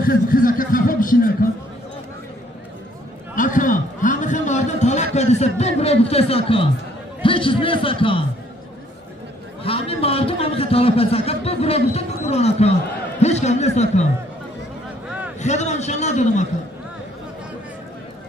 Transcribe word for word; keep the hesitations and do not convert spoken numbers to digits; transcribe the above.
خیز خیز اکا، قفا بشین اکا. اکا همه خیلی مردم طلب کردیسه ببرو گفته اکا، هیچ چیز نیست اکا. همه مردم همه خیلی طلب کردیسه اکا، ببرو گفته ببرو اکا، هیچ کم نیست اکا. خیلی من نشان ندادم اکا.